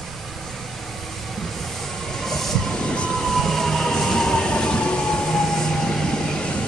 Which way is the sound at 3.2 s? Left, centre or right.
Centre.